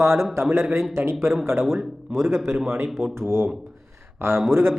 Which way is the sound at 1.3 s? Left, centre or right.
Right.